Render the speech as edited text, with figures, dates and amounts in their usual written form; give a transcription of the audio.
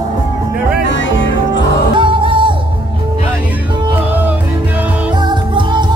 Are you old enough?